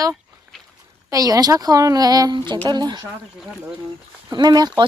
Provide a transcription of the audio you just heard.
Bây giờ nó sắp không nữa, chẳng tôi lên. Mẹ mẹ có.